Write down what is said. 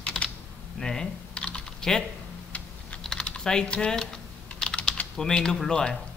네, get site domain도 불러와요.